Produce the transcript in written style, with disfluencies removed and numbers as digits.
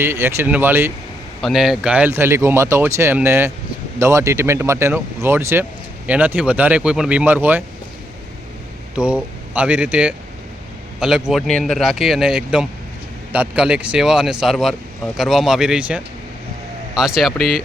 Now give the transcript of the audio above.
એક્સિડન્ટવાળી અને ઘાયલ થયેલી ગૌમાતાઓ છે, એમને દવા ટ્રીટમેન્ટ માટેનો વોર્ડ છે. એનાથી વધારે કોઈ પણ બીમાર હોય તો આવી રીતે અલગ વોર્ડની અંદર રાખી અને એકદમ તાત્કાલિક સેવા અને સારવાર કરવામાં આવી રહી છે. આ છે આપણી.